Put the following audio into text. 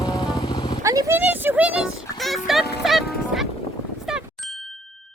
아니, finish, finish. Stop, stop, stop, stop.